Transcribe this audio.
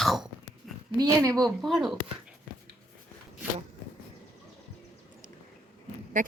নিয়ে নেব বরফ।